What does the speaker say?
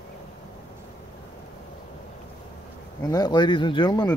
And that, ladies and gentlemen,